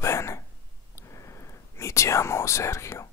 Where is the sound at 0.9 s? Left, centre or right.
Left.